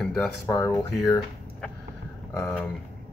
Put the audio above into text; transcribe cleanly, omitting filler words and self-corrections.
Death Spiral here.